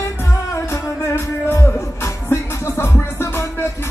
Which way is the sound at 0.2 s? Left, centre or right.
Left.